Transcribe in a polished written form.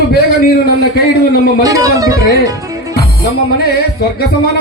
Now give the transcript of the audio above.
ಬೇಗ ನೀನು ನನ್ನ ಕೈ ಹಿಡಿದು ನಮ್ಮ ಮನೆಗೆ ಬಂದ್ಬಿಟ್ರೆ ನಮ್ಮ ಮನೆ ಸ್ವರ್ಗ ಸಮಾನ.